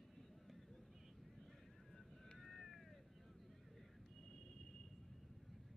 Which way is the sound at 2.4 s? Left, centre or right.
Centre.